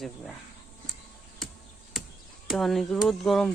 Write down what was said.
তখন রোদ গরম।